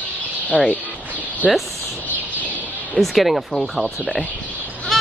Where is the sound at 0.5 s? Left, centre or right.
Left.